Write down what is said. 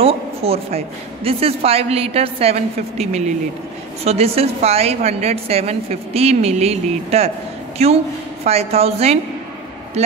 45. This is 5 liter 750 milliliter. So this is 500 750 milliliter. क्यों? 5000.